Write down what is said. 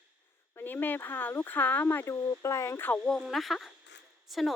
วันนี้เมย์พาลูกค้ามาดูแปลงเขาวงนะคะโฉนด